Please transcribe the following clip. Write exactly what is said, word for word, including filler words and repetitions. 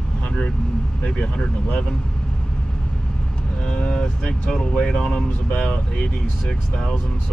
hundred, maybe a hundred and eleven. Uh, I think total weight on them is about eighty-six thousand. So.